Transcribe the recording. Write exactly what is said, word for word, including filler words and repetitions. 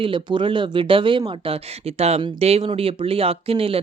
புரள விடவே மாட்டார். நீ த தேவனுடைய பிள்ளைய அக்கினியில.